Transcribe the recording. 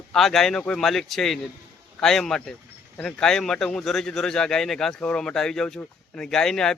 આ ગાયનો કોઈ માલિક છે નહીં કાયમ માટે, અને કાયમ માટે હું દરરોજે દરરોજ આ ગાયને ઘાસ ખવડાવવા માટે આવી જાઉં છું અને ગાયને.